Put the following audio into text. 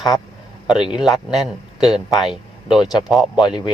คับหรือรัดแน่นเกินไป โดยเฉพาะบริเว